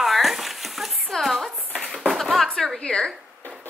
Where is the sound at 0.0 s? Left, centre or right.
Centre.